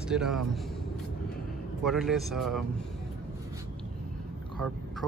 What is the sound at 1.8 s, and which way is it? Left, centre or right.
Speech, centre.